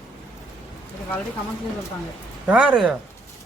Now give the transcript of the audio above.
எனக்கு ஆல்ரெடி கமெண்ட்ஸ்லேயே சொல்லிட்டாங்க. யாரு?